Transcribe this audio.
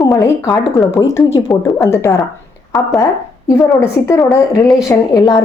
மலை காட்டுக்குள்ளே போய் தூக்கி போட்டு வந்துட்டாராம். அப்போ இவரோட சித்தரோட ரிலேஷன் எல்லாரும்.